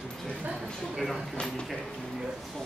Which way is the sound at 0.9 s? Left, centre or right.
Centre.